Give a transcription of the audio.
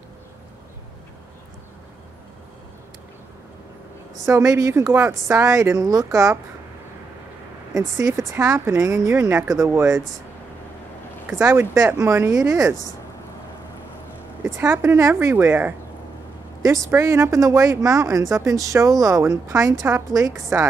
So maybe you can go outside and look up and see if it's happening in your neck of the woods. Because I would bet money it is. It's happening everywhere. They're spraying up in the White Mountains, up in Show Low and Pinetop Lakeside.